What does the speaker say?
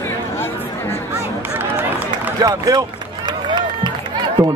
Good job, Hill. Going.